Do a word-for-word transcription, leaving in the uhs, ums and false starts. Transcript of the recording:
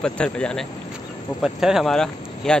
पत्थर पे जाना है, वो पत्थर हमारा यहाँ।